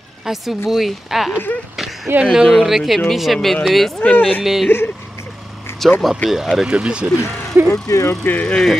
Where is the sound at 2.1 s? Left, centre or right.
Right.